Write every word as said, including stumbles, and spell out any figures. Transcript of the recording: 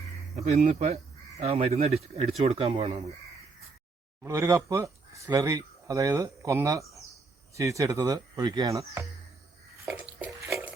അപ്പോൾ ഇന്നിപ്പോൾ ആ മരുന്ന് അടി അടിച്ചു കൊടുക്കാൻ പോവാണ് നമ്മൾ. നമ്മൾ ഒരു കപ്പ് സ്ലറി, അതായത് കൊന്ന ചീച്ചെടുത്തത് ഒഴിക്കുകയാണ്.